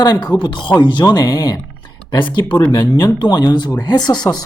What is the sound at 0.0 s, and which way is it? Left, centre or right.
Speech, left.